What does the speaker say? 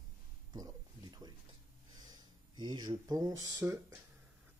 Voilà, des toilettes. Et je pense.